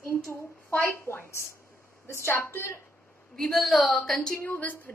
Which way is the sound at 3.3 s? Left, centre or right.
Centre.